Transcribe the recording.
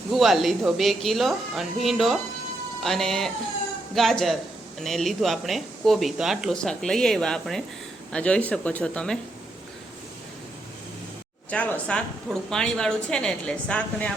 ગુવાર લીધો 2 કિલો અને ભીંડો અને ગાજર અને લીધું આપણે કોબી. તો આટલું શાક લઈ આવ્યા આપણે, આ જોઈ શકો છો તમે. ચાલો, શાક થોડુંક પાણીવાળું છે ને એટલે શાકને.